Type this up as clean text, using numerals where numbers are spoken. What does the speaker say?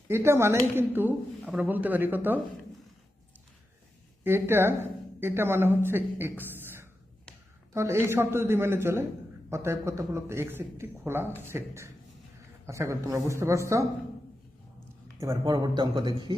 এটা মানেই কিন্তু আমরা বলতে পারি কত? এটা মানে হচ্ছে এক্স। তাহলে এই শর্ত যদি মেনে চলে, অতএব কত বলতো? এক্স একটি খোলা সেট। আশা করি তোমরা বুঝতে পারছো। এবার পরবর্তী অঙ্ক দেখি।